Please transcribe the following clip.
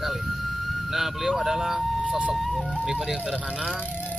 Nah, beliau adalah sosok pribadi yang sederhana.